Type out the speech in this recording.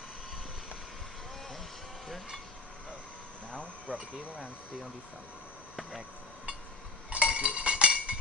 Okay, here. Now grab a cable and stay on this side. Excellent. Thank you.